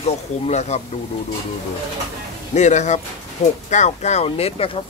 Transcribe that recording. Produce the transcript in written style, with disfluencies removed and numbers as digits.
ก็คุ้มแล้วครับ ดูดูดูดูดู นี่นะครับ 699 เน็ตนะครับ